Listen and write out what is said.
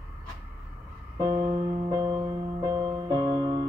(no speech)